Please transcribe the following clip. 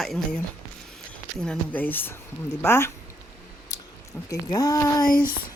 Ngayon. Tingnan mo, guys. Di ba? Okay, guys.